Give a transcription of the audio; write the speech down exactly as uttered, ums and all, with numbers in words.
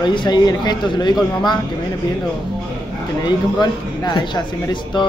Hice ahí el gesto, se lo digo a mi mamá, que me viene pidiendo que le dedique un gol. Y nada, ella se merece todo.